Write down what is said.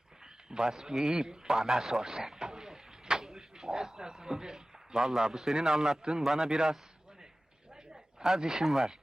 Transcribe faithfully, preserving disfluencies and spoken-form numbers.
Vasfiye'yi bana sor sen. Vallahi bu senin anlattığın bana biraz... Az işim var.